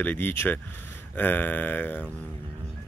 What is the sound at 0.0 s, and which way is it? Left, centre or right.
Speech, left.